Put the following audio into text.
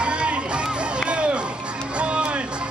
3, 2, 1.